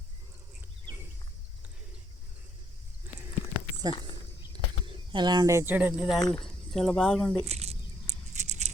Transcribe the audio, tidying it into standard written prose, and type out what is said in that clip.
ఎలా ఉండే చూడండి రాళ్ళు, చాలా బాగుంది.